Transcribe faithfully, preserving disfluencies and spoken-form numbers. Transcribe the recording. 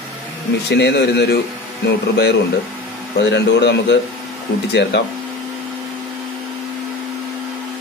മെഷീനിൽ നിന്ന് വരുന്നൊരു ന്യൂട്രൽ വയറും ഉണ്ട്. അപ്പോൾ അത് രണ്ടും കൂടെ നമുക്ക് കൂട്ടിച്ചേർക്കാം.